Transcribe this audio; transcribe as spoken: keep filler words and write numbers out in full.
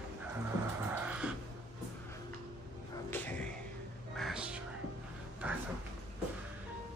Uh, okay, master bathroom.